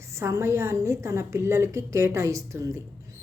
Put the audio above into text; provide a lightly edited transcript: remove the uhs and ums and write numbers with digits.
సమయాన్ని తన పిల్లలకి కేటాయిస్తుంది.